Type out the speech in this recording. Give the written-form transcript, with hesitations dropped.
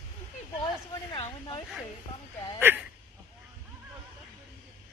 He was running around with no shoes on again.